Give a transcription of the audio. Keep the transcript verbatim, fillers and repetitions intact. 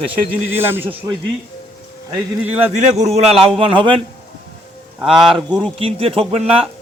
সেই জিনিসগুলো আমি সবসময় দিই। আর এই জিনিসগুলো দিলে গরুগুলা লাভবান হবেন, আর গরু কিনতে ঠকবেন না।